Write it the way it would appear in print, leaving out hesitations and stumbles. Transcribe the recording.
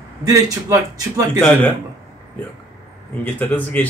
Direkt çıplak çıplak İtalya. Gezerim burada. Yok. İngiltere hızlı geçti.